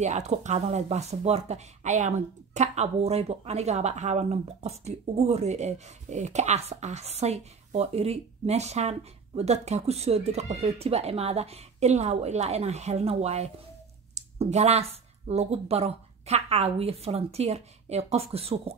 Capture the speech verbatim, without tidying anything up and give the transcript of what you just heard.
Aad ku qaadan lahayd baasaboorka ayaama ka abuuraybo. Anigaaba ahaaba number qofkii ugu horreey ee ka aas aasay oo iri meeshaan dadka kusoo dega, qaxootiba imaada, ilaa ilaa inaan helno waaye class lagu baro, ka caawiyo volunteer ee qofka suu ku.